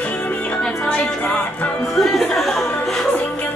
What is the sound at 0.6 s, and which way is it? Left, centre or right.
Music, centre.